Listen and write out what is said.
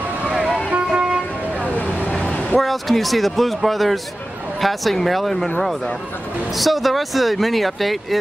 Where else can you see the Blues Brothers passing Marilyn Monroe, though? So the rest of the mini update